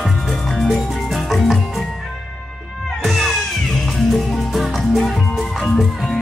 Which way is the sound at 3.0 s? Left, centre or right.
Centre.